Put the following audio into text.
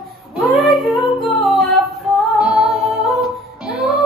Where you go, I follow. No.